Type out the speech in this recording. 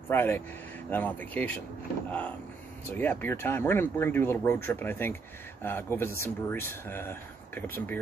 Friday, and I'm on vacation. So yeah, beer time. We're gonna do a little road trip, and I think go visit some breweries, pick up some beer.